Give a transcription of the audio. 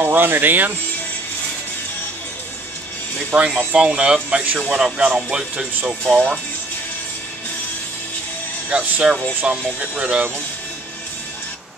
Run it in. Let me bring my phone up, make sure what I've got on Bluetooth so far. I've got several, so I'm gonna get rid of them.